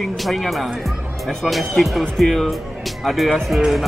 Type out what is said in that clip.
Saingan lah. As long as team tu still ada rasa nak.